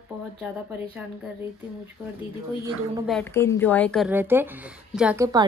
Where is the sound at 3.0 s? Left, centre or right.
Centre.